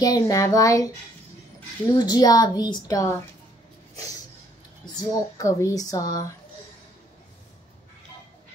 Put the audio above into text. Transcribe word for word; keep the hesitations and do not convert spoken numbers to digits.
Mobile, Lugia V Star, Zoka V Star.